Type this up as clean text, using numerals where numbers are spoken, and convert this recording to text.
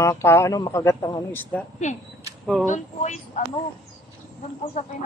Makagat ang ano isda. Oo. Doon po is ano, doon po sa.